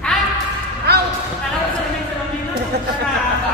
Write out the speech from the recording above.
Out!